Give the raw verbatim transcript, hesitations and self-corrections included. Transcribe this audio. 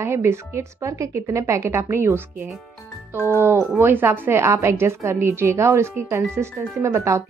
है बिस्किट्स पर कि कितने पैकेट आपने यूज़ किए हैं, तो वो हिसाब से आप एडजस्ट कर लीजिएगा। और इसकी कंसिस्टेंसी मैं बताती।